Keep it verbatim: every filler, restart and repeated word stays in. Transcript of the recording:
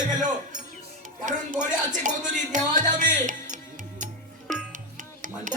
গেল, কারণ ঘরে আছে কদলি, দেওয়া যাবে।